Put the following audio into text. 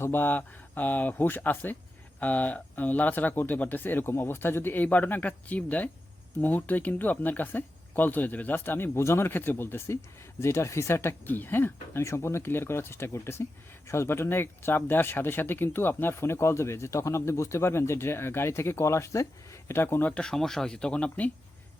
অথবা হুশ আছে, লাড়াচাড়া করতে পারতেছে, এরকম অবস্থায় যদি এই বাটনে একটা চিপ দেয়, মুহূর্তে কিন্তু আপনার কাছে কল চলে যাবে। জাস্ট আমি বোঝানোর ক্ষেত্রে বলতেছি যে এটার ফিচারটা কি। হ্যাঁ, আমি সম্পূর্ণ ক্লিয়ার করার চেষ্টা করতেছি। সস বাটনে চাপ দেওয়ার সাথে সাথে কিন্তু আপনার ফোনে কল যাবে, যে তখন আপনি বুঝতে পারবেন যে গাড়ি থেকে কল আসছে, এটা কোনো একটা সমস্যা হয়েছে। তখন আপনি